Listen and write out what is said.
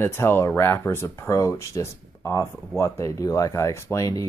To tell a rapper's approach just off of what they do. Like I explained to